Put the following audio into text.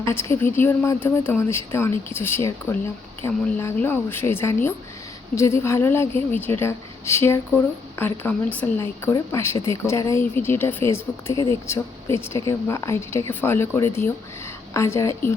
আজকে ভিডিওর মাধ্যমে তোমাদের সাথে অনেক কিছু শেয়ার করলাম, কেমন লাগলো অবশ্যই জানিও। যদি ভালো লাগে ভিডিওটা শেয়ার করো আর কমেন্টস আর লাইক করে পাশে থেকো। যারা এই ভিডিওটা ফেসবুক থেকে দেখছো, পেজটাকে বা আইডিটাকে ফলো করে দিও। আর যারা।